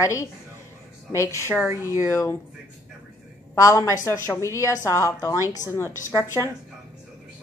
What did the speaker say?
Ready? Make sure you follow my social media, so I'll have the links in the description.